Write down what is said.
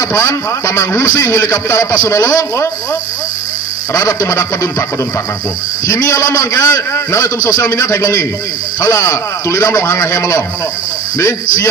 Aphan pamanghusi helicopter pasun along rat atum hadak padunpak padunpak nangpo. Hini alam abangke nanglitum social media theklongji. Hala Tuliram Ronghang ahem along. Dei, CM.